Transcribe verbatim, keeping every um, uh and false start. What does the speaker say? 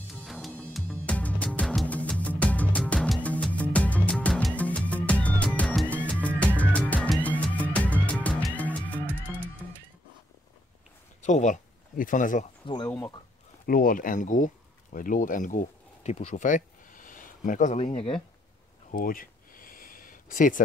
Szóval, itt van ez az Oleomac Load and Go, vagy Load and Go típusú fej, melynek az a lényege, hogy szétszed.